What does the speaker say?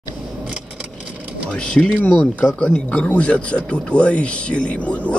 Ай, Силимон, как они грузятся тут. Ой, Силимон.